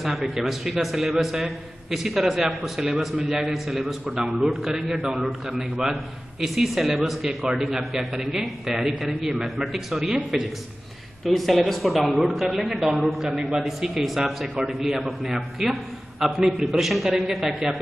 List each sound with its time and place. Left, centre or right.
0.2 s a man's voice: centre
0.5 s a man's voice: centre